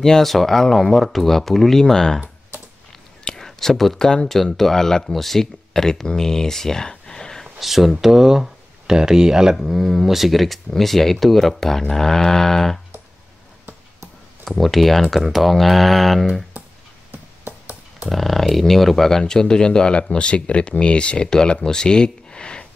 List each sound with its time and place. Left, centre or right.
0.0 s speech: centre
3.3 s speech: centre
7.6 s speech: centre
9.6 s speech: centre
14.4 s speech: centre
18.1 s speech: centre; by 21.5 s left
21.6 s a sound: centre